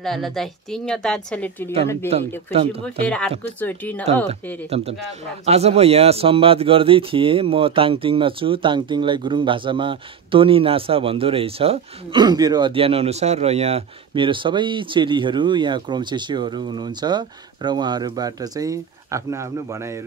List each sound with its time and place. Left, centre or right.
0.0 s a woman's voice: centre
2.1 s speech: right
3.1 s a woman's voice: centre
4.0 s speech: right